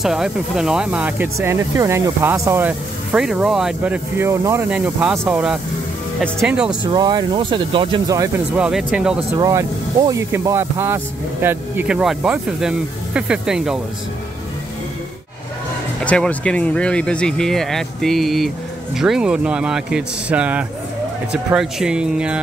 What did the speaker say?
So open for the night markets, and if you're an annual pass holder, free to ride, but if you're not an annual pass holder, it's $10 to ride, and also the Dodgems are open as well. They're $10 to ride, or you can buy a pass that you can ride both of them for $15. I tell you what, it's getting really busy here at the Dreamworld night markets. It's approaching